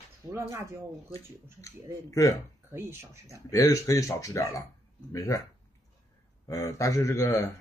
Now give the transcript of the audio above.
除了辣椒和酒，是别的对啊，可以少吃点。别的可以少吃点了，没事。但是这个。